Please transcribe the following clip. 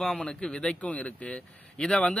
அருகாமனுக்கு விதைக்கும் இருக்கு. இதை வந்து